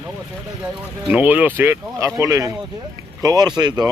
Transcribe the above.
નવો સેટ જ આવ્યો છે. નવો જો સેટ આખો લઈને કવર સહિત.